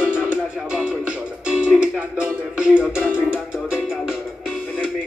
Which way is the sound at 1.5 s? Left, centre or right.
Centre.